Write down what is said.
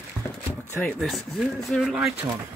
I'll take this. Is there a light on?